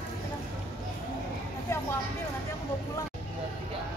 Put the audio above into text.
Nanti aku ambil, nanti aku bawa pulang.